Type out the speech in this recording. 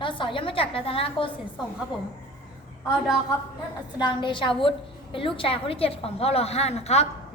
รสย่อมาจากรัตนโกสินทร์ส่งครับผมอดครับท่านอัสดางเดชาวุธ เป็นลูกชายคนที่7ของพ่อร5นะครับ